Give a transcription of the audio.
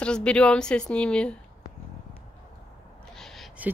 Разберемся с ними.